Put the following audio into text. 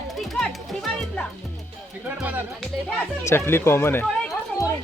तिखट दिवाळीतला. चकली कॉमन आहे.